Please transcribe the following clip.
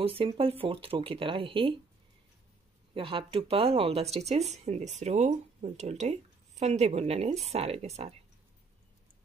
Simple fourth row की तरह ही you have to purl all the stitches in this row. उल्टे उल्टे फंदे बुन लेने सारे के सारे।